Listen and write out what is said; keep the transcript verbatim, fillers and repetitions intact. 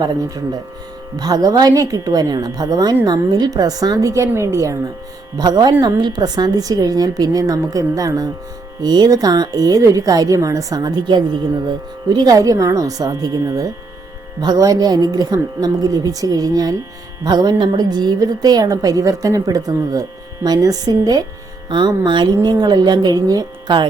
പറഞ്ഞിട്ടുണ്ട്. ഭഗവാനെ കിട്ടുവാനാണ്, ഭഗവാൻ നമ്മിൽ പ്രസാദിക്കാൻ വേണ്ടിയാണ്. ഭഗവാൻ നമ്മിൽ പ്രസാദിച്ചു കഴിഞ്ഞാൽ പിന്നെ നമുക്ക് എന്താണ്, ഏത് കാ ഏതൊരു കാര്യമാണ് സാധിക്കാതിരിക്കുന്നത്? ഒരു കാര്യമാണോ സാധിക്കുന്നത്? ഭഗവാന്റെ അനുഗ്രഹം നമുക്ക് ലഭിച്ചു കഴിഞ്ഞാൽ ഭഗവാൻ നമ്മുടെ ജീവിതത്തെയാണ് പരിവർത്തനപ്പെടുത്തുന്നത്. മനസ്സിന്റെ ആ മാലിന്യങ്ങളെല്ലാം കഴിഞ്ഞ്.